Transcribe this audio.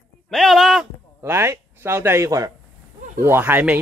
没有了。来，稍待一会儿，我还没。